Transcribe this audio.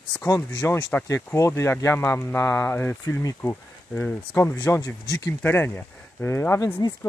Skąd wziąć takie kłody, jak ja mam na filmiku? Skąd wziąć w dzikim terenie? A więc nic.